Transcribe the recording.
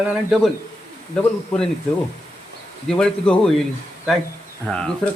आणि double double उत्पन्न निघतं हो. दिवाळीत गहू होईल काय. दुसरं.